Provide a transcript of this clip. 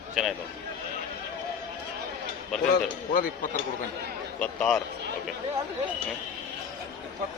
ಚೆನ್ನಾಗಿದೆ ನೋಡಿ. ಬರ್ತೀನಿ ಸರ್. ಕೊಡೋದು 26 ಕೊಡ್ತಾನೆ. 26, ಓಕೆ. ಹ್ಞೂ.